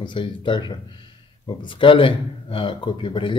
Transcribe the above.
Союзе также выпускали копии барельефов.